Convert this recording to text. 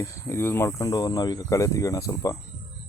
Use ಮಾಡ್ಕೊಂಡು ನಾವೀಗ ಕಳೆ ತೆಗಿಯೋಣ ಸ್ವಲ್ಪ.